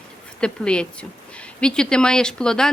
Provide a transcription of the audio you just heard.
в теплицю. Вітю, ти маєш плода.